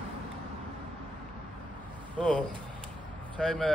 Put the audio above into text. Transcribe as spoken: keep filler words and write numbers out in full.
Oh, time.